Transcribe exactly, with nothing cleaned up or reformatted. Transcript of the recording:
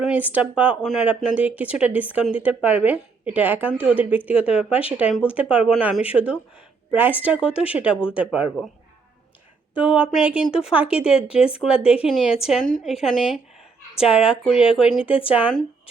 Staff বা ওনার আপনাদের কিছুটা ডিসকাউন্ট দিতে পারবে, এটা একান্ত ওদের ব্যক্তিগত ব্যাপার, সেটা আমি বলতে পারবো না। আমি শুধু প্রাইসটা কত সেটা বলতে পারবো। তো আপনারা কিন্তু ফাঁকি দিয়ে ড্রেসগুলো দেখে নিয়েছেন। এখানে যারা কুরিয়ার করে নিতে চান।